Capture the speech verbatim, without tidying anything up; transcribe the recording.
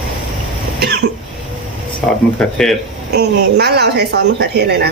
ซอสมะเขือเทศ อืมบ้านเราใช้ซอสมะเขือเทศเลยนะ